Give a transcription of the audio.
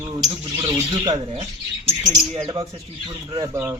ಉದ್ದಕ್ಕೆ ಬಿಟ್ಬಿಟ್ರೆ, ಉದ್ದಕ್ಕಾದರೆ ಇಷ್ಟು ಈ ಎರಡು ಬಾಕ್ಸ್ ಅಷ್ಟು ಇಟ್ಬಿಟ್ಬಿಟ್ರೆ.